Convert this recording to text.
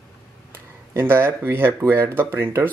In the app we have to add the printer.